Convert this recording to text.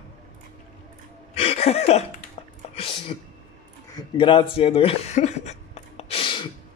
Grazie, Edo.